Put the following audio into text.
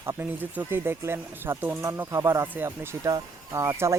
আপনি নিজের চোখেই দেখলেন, সাথে অন্যান্য খাবার আছে, আপনি সেটা চালাই।